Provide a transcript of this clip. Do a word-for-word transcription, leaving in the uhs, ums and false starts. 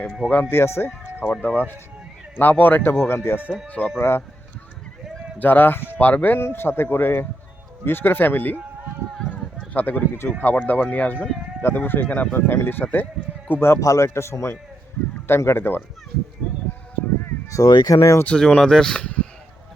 ভোগান্তি আছে, খাবার দাবার না পাওয়ার একটা ভোগান্তি আছে। সো আপনারা যারা পারবেন সাথে করে, বিশেষ করে ফ্যামিলি সাথে করে কিছু খাবার দাবার নিয়ে আসবেন, যাতে বসে এখানে আপনার ফ্যামিলির সাথে খুব ভালো একটা সময় টাইম কাটাতে পারেন। সো এখানে হচ্ছে যে ওনাদের।